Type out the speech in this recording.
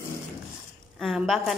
Baka.